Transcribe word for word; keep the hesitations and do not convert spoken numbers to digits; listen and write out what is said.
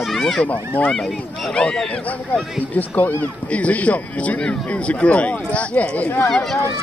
What's it like, Mane? He just got in the, the shop. It was a, it was a grey. Yeah, yeah.